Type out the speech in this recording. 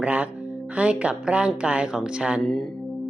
รักให้กับร่างกายของฉัน